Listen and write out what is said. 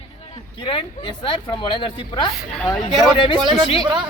Kiran SR from Hole Narasipura. Name is Khushi.